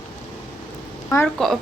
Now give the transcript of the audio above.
আর।